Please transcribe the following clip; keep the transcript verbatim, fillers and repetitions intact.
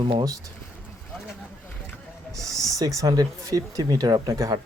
Almost six hundred fifty meter আপনাকে হাঁটতে।